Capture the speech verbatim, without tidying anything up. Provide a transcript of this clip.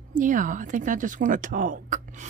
Yeah, I think I just want to talk.